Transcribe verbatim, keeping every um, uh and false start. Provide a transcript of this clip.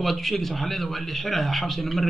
Waad u sheegaysaa, waxaa leedahay waa la xirayaa, xabsina ma.